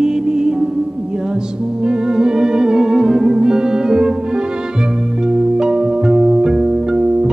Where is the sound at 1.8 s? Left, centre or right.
Centre.